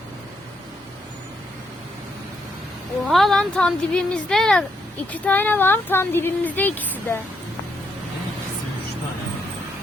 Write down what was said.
Oha lan, tam dibimizde iki tane var, tam dibimizde ikisi de. Ne ikisi, üç tane var.